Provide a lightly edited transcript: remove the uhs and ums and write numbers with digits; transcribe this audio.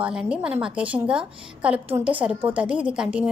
మనం అకేషన్గా కలుపుతుంటే సరిపోతుంది. ఇది కంటిన్యూ.